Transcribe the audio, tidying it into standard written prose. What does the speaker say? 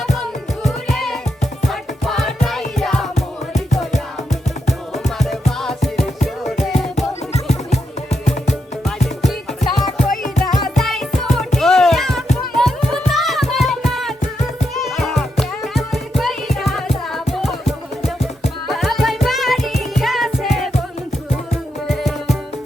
বন্ধুরে, ছটফটাইয়া মরি গো আমি তোমার বাঁশির সুরে বন্ধুরে। ইচ্ছা কইরা যাই ছুটিয়া বন্ধু তোমার কাছে, কেমন কইরা যাবো বলো, বাবাই বাড়ি আছে বন্ধুরে।